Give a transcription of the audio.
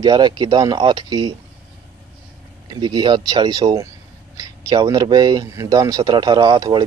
11 की धान हाथ की बिकी है 4651 रुपये। धान 17-18 हाथ वाली।